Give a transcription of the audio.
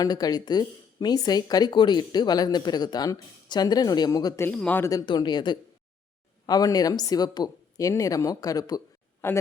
ஆண்டு கழித்து மீசை கரிக்கோடு இட்டு வளர்ந்த பிறகுதான் சந்திரனுடைய முகத்தில் மாறுதல் தோன்றியது. அவன் நிறம் சிவப்பு, என் நிறமோ கருப்பு. அந்த